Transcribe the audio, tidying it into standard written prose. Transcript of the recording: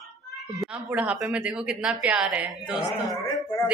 हाँ, बुढ़ापे में देखो कितना प्यार है दोस्तों।